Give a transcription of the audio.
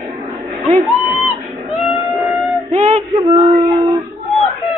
Peekaboo.